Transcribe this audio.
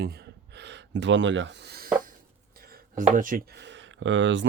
2.0. Значить,